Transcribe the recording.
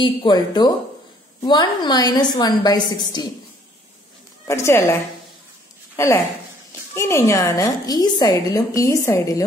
Equal to 1 minus 1 by 16. പഠിച്ചല്ലേ? അല്ലേ? ഇനി ഞാൻ ഈ സൈഡിലും ഈ സൈഡിലും.